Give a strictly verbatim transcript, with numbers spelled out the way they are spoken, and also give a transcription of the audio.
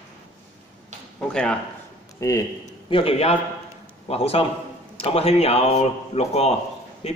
OK 啊，咦？呢個叫一，哇，好深，咁個氫有六個。呢。